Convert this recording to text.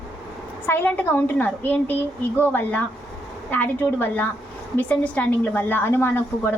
సైలెంట్గా ఉంటున్నారు. ఏంటి? ఈగో వల్ల, యాటిట్యూడ్ వల్ల, మిస్అండర్స్టాండింగ్ల వల్ల, అనుమానపు గొడవ.